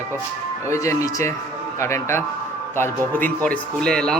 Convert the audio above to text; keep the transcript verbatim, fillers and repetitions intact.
দেখো ওই যে নিচে গার্ডেনটা। তো আজ বহুদিন পর স্কুলে এলাম।